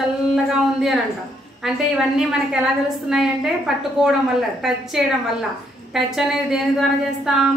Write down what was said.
చల్లగా ఉంది అని అంటాం. అంటే ఇవన్నీ మనకి ఎలా తెలుస్తున్నాయి అంటే పట్టుకోవడం వల్ల, టచ్ చేయడం వల్ల. టచ్ అనేది దేని ద్వారా చేస్తాం?